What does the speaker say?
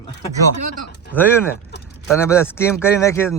જો, જોયું ને, તને બધા સ્કીમ કરી નાખી.